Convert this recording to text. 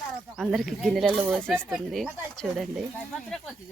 అందరికి గిన్నెలలో పోసిస్తుంది చూడండి.